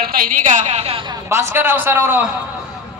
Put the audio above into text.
ಹೇಳ್ತಾ ಇದೀಗ ಭಾಸ್ಕರ್ ರಾವ್ ಸರ್ ಅವರು.